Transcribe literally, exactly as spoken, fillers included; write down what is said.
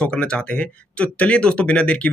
Show करना चाहते हैं। तो चलिए दोस्तों बिना देर की।